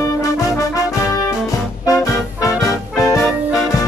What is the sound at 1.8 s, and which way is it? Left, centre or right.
Music, left.